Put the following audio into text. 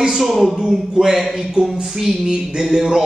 Quali sono dunque i confini dell'Europa?